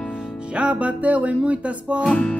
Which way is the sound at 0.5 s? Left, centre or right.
Right.